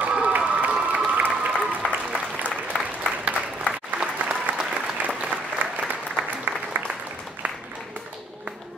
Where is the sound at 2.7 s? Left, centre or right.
Left.